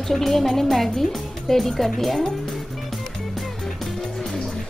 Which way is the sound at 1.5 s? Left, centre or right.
Centre.